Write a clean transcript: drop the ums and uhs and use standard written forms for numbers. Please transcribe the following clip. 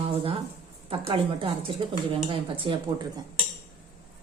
மாவு தான். தக்காளி மட்டும் அரைச்சிருக்கேன், கொஞ்சம் வெங்காயம் பச்சையாக போட்டிருக்கேன்.